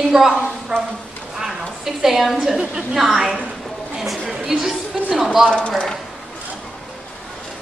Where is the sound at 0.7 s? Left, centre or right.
Right.